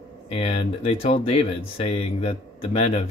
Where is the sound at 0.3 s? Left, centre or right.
Left.